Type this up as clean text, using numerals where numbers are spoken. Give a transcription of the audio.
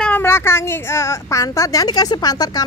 Membelakangi pantat, jangan dikasih pantat.